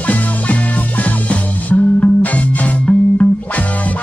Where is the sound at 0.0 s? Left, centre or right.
Left.